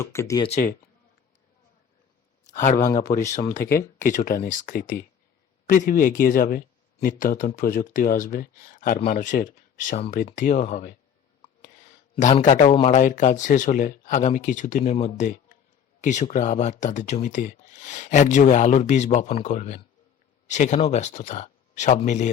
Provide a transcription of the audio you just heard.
কৃষককে দিয়েছে হাড়ভাঙা পরিশ্রম থেকে কিছুটা নিষ্কৃতি। পৃথিবী এগিয়ে যাবে, নিত্য নতুন প্রযুক্তিও আসবে, আর মানুষের সমৃদ্ধিও হবে। ধান কাটা ও মাড়াইয়ের কাজ শেষ হলে আগামী কিছুদিনের মধ্যে কৃষকরা আবার তাদের জমিতে একযোগে আলুর বীজ বপন করবেন। সেখানেও ব্যস্ততা, সব মিলিয়ে।